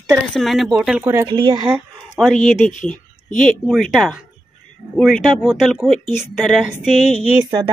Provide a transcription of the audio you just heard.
तरह से मैंने बोतल को रख लिया है और ये देखिए, ये उल्टा उल्टा बोतल को इस तरह से ये